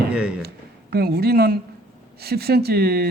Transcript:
예, 예. 그럼 우리는 10cm.